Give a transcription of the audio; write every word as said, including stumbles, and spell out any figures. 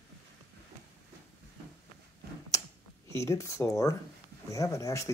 Heated floor. We haven't actually